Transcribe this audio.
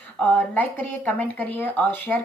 और लाइक करिए, कमेंट करिए और शेयर।